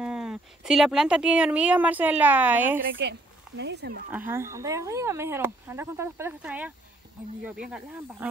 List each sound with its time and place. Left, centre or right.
0.0 s speech: centre
2.8 s speech: right
4.3 s speech: centre